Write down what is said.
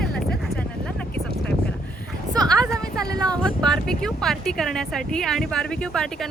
नसेल तर चॅनलला नक्की सबस्क्राईब करा. सो आज आम्ही चाललेलो आहोत बार्बिक्यू पार्टी करण्यासाठी आणि बार्बिक्यू पार्टी.